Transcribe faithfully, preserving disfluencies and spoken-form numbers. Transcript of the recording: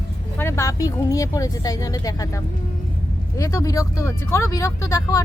মানে বাপি ঘুমিয়ে পড়েছে, তাই জন্য দেখাতাম। এ তো বিরক্ত হচ্ছে, করো বিরক্ত দেখাও।